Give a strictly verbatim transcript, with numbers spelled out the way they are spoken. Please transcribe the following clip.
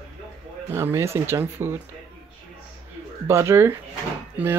Amazing junk food. Butter, milk.